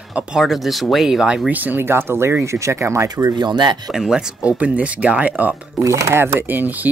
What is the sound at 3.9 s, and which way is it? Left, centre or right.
Speech, centre.